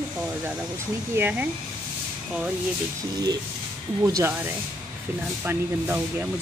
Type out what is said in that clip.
और ज़्यादा कुछ नहीं किया है। और ये देखिए वो जा रहा है, फ़िलहाल पानी गंदा हो गया, मुझे।